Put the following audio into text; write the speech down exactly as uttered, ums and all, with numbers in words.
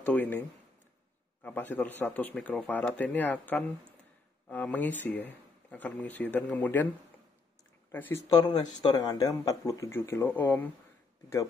Ini kapasitor seratus mikrofarad ini akan uh, mengisi ya, akan mengisi, dan kemudian resistor-resistor yang ada empat puluh tujuh kilo ohm, tiga